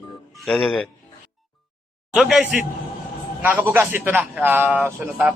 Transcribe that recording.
Sige, sige. So guys, mga kabugas, ito na. So natapos.